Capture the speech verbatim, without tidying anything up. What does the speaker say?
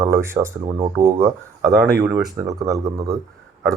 വിശ്വാസത്തിൽ മുന്നോട്ട് പോവുക. അതാണ് യൂണിവേഴ്സ് നിങ്ങൾക്ക് നൽകുന്നത്. അടുത്ത.